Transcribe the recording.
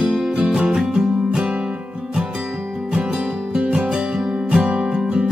(no speech)